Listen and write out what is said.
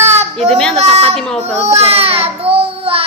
இதுவுமே அந்த சப்பாத்தி மாவு பதத்துக்கு வரும்.